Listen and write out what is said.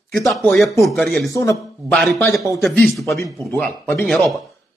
Ki ta apoia porkaria li, so na bari padja pa otcha vistu pa bin Portugal, pa bin Europa.